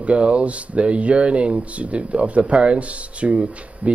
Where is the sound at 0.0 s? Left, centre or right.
Right.